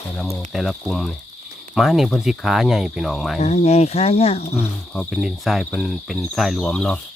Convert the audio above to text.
แต่ละหมู่แต่ละกลุ่มนี่ไม้นี่เพิ่นสิขาใหญ่พี่น้องไม้ ขาใหญ่ขายาว พอเป็นดินทรายเป็นทรายรวมเนาะ